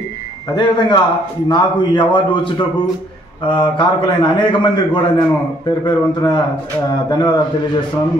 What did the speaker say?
అదేవిధంగా నాకు ఈ అవార్డు వచ్చుటకు కారకులైన అనేక మందికి కూడా నేను పేరు పేరు వంతున ధన్యవాదాలు తెలియజేస్తున్నాను.